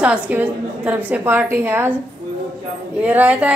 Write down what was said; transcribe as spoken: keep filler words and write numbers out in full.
सास की तरफ से पार्टी है आज। ये रायता।